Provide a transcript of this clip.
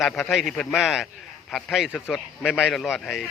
ร้านผัดไทยที่เพิ่นมาผัดไทยสดๆใหม่ๆร้อนๆให้